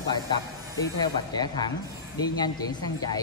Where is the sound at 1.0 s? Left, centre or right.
Centre.